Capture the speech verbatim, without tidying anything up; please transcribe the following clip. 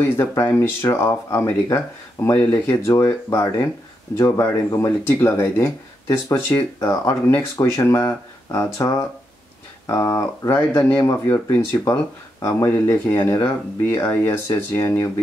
Is the Prime Minister of America? मैले लेखेँ Joe Biden. जो बाइडेनको मैले टिक लगाइदिएँ। त्यसपछि अर्को नेक्स्ट क्वेसनमा छ, "Write the name of your principal." मैले लेखेँ यहाँनिर बिआइएसएचएनयु।